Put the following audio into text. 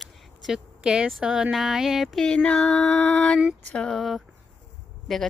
주께서 나의 피난처. 내가.